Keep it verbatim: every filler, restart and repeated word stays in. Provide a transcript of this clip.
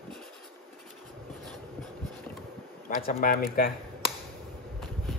ba trăm ba mươi k.